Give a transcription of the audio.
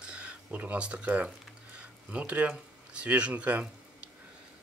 Вот у нас такая нутрия свеженькая.